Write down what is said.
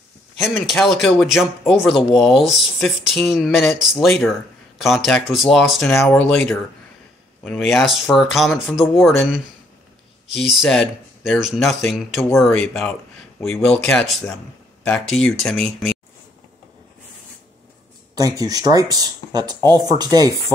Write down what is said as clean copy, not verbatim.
Him and Calico would jump over the walls 15 minutes later. Contact was lost an hour later. When we asked for a comment from the warden, he said, "There's nothing to worry about. We will catch them." Back to you, Timmy. Thank you, Stripes. That's all for today, folks.